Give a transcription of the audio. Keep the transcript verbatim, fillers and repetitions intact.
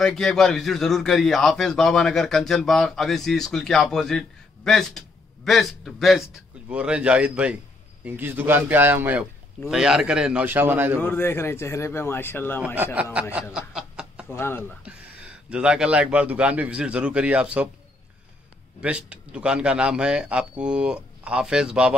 कि एक बार विजिट जरूर करिए, हाफिज बाबा नगर, कंचन बाग, ओवैसी स्कूल के opposite. Best best best. कुछ बोल रहे हैं जाहिद भाई, इनकी दुकान पे आया मैं अब तैयार करें, नौशा बनाए। नूर देख रहे हैं चेहरे पे, माशाल्लाह माशाल्लाह माशाल्लाह, सुभान अल्लाह। जज़ाकल्लाह। एक बार दुकान पे विजिट जरूर करिए आप सब। बेस्ट दुकान का नाम है आपको हाफिज बाबा।